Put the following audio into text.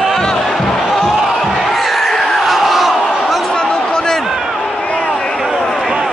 How's that not gone in?